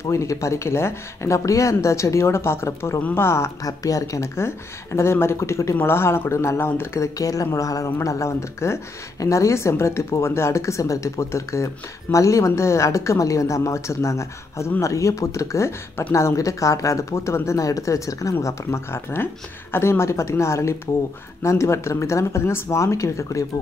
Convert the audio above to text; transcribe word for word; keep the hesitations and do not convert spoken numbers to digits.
பூ இன்றைக்கி பறிக்கலை. அண்ட் அப்படியே அந்த செடியோடு பார்க்குறப்போ ரொம்ப ஹாப்பியாக இருக்குது எனக்கு. அண்ட் அதே மாதிரி குட்டி குட்டி மிளகாலாம் கூட நல்லா வந்திருக்கு. இது கேரளா மிளகாலாம் ரொம்ப நல்லா வந்திருக்கு. நிறைய செம்பருத்தி பூ வந்து அடுக்கு செம்பருத்தி பூத்துருக்கு. மல்லி வந்து அடுக்கு மல்லி வந்து அம்மா வச்சுருந்தாங்க, அதுவும் நிறைய பூத்துருக்கு. பட் நான் அதை உங்ககிட்ட காட்டுறேன். அந்த பூத்து வந்து நான் எடுத்து வச்சுருக்கேன், நான் உங்களுக்கு அப்புறமா காட்டுறேன். அதே மாதிரி பார்த்திங்கன்னா அரளிப்பூ, நந்திவர்த்தனம், இதெல்லாமே பார்த்திங்கன்னா சுவாமிக்கு வைக்கக்கூடிய பூ.